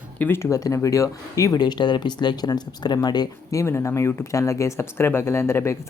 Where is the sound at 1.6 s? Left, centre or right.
Left.